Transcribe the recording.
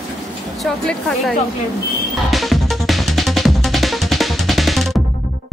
Chocolate खाता है।